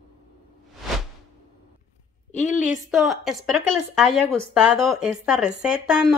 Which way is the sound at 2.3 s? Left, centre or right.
Left.